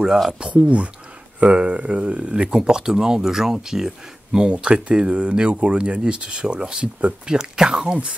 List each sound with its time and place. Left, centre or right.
0.3 s speech: right
2.5 s speech: centre
4.5 s speech: right
7.3 s speech: centre